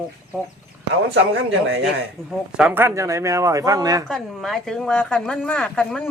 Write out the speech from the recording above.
6 เอามันสำคัญจังไหนยาย 6 สำคัญจังไหนแม่ว่าให้ฟังแหน่ คันหมายถึงว่าคันมันมาคันมัน